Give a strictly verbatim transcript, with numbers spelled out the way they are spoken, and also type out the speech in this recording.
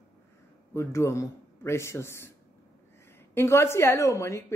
Ó dó ọmọ Precious. Nǹkan tí ìyáálé ò mọ̀ ni pé.